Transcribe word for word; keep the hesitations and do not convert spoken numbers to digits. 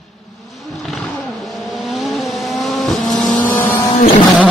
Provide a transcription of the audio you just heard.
(no speech)